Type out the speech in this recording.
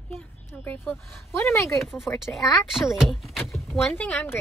Yeah, I'm grateful. What am I grateful for today? Actually, one thing I'm grateful